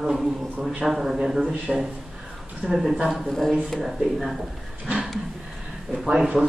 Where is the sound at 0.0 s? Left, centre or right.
Centre.